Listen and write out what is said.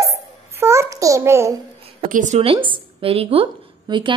Fourth table. Okay students, very good. We can